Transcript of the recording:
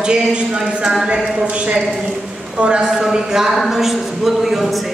Wdzięczność za chleb powszedni oraz solidarność z głodującymi.